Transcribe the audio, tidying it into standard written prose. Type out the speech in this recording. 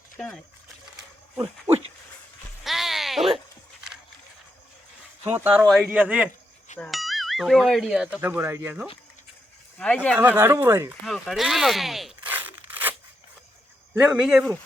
કાંઈ. ઉઠ, ઉઠ. અરે, શું તારો આઈડિયા છે? તો કેવો આઈડિયા હતો? જબર આઈડિયા છો. આઈ જાય. હવે ગાડું પૂરું આવ્યું. હવે ઘડી મેલો તમે. લે, મિલી પૂરું.